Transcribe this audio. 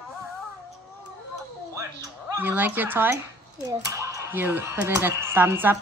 You like your toy? Yes. You put it a thumbs up.